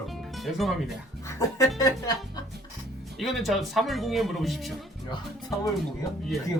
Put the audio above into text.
죄송합니다. 이거는 저 사물궁에 물어보십시오. 사물궁이요? 예. 그게.